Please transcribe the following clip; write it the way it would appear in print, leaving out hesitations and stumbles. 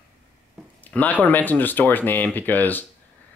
I'm not going to mention the store's name because